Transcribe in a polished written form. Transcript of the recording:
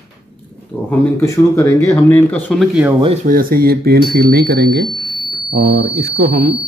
तो हम इनको शुरू करेंगे। हमने इनका सुन्न किया हुआ है, इस वजह से ये पेन फील नहीं करेंगे। और इसको हम